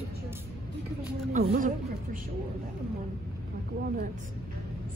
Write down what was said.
Oh, those are for sure. That one. Black walnuts.